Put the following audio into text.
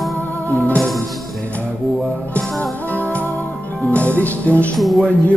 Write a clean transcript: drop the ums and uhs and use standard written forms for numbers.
Me diste agua, me diste un sueño.